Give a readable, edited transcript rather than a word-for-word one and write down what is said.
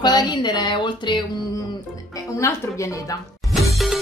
Qua da Kinder è oltre un altro pianeta.